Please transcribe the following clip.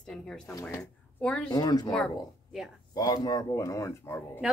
In here somewhere. Orange marble. Yeah. Fog marble and orange marble. Now.